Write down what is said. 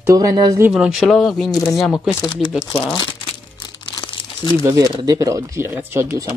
Devo prendere la sleeve, non ce l'ho, quindi prendiamo questa sleeve qua. Sleeve verde per oggi, ragazzi, oggi usiamo.